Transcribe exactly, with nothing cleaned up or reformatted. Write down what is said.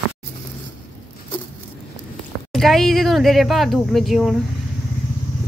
Guys ये दोनों दे रहे बाहर धूप में जीवन।